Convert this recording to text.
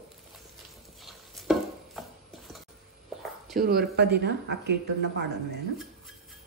ಚೂರು ಒರ್ಪ ದಿನ ಅಕ್ಕಿ ಹಿಟ್ಟನ್ನು ಪಾಡೋಣ.